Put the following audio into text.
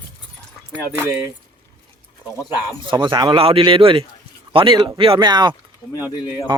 ไม่เอา delay 2,300 2,300เราเอา delay ด้วยดิ อ๋อ นี่พี่ออดไม่เอา ผมไม่เอา delay เอา